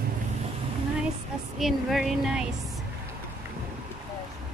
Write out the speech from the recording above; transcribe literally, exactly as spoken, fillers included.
Nice as in, very nice.